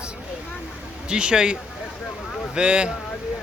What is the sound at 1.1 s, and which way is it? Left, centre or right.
Speech, centre.